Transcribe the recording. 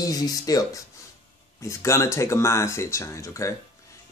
Easy steps. It's gonna take a mindset change, okay?